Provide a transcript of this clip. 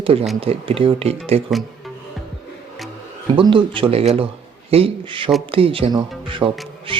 জানতে ভিডিওটি দেখুন। বন্ধু চলে গেল, এই শব্দেই যেন সব।